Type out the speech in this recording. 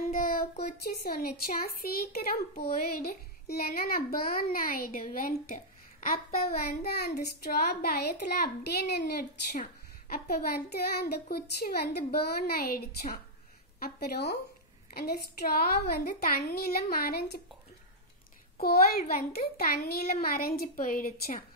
அந்த குச்சி சொன்னிச்சான், சீக்கிரம் போயிடு, இல்லைன்னா நான் பேர்ன் ஆயிடுவேன்ட்டு. அப்போ வந்து அந்த ஸ்ட்ரா பயத்தில் அப்படியே நின்றுச்சான். அப்போ வந்து அந்த குச்சி வந்து பேர்ன் ஆயிடுச்சான். அப்புறம் அந்த ஸ்ட்ரா வந்து தண்ணியில் மறைஞ்சு, கோல் வந்து தண்ணியில் மறைஞ்சு போயிடுச்சான்.